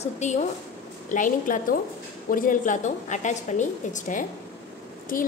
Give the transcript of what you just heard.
சுற்றியும் lining கிளாத்தும் original கிளாத்தும் attach பண்ணி தைச்சிட்டேன். கீழே.